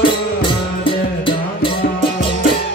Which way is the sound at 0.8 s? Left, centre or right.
Centre.